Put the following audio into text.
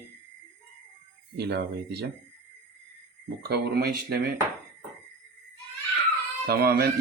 İlave edeceğim. Bu kavurma işlemi tamamen.